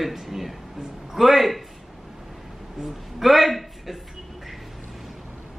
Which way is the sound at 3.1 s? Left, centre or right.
Centre.